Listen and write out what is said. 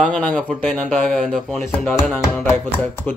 நாங்கள் புட்டை நன்றாக இந்த போனி சுண்டால நாங்கள் நன்றாக புட்டை.